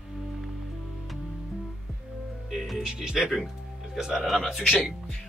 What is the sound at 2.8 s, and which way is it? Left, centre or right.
Speech, centre.